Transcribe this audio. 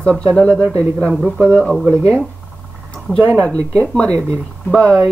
WhatsApp channel ಅದ, Telegram group ಅದ, ಅವುಗಳಿಗೆ ಜಾಯ್ನ್ ಆಗಲಿಕ್ಕೆ ಮರೆಯದಿರಿ. ಬಾಯ್.